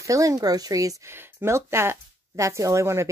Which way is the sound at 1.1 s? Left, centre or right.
Right.